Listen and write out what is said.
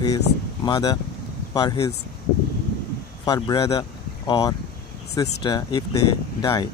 His mother, for brother or sister if they die.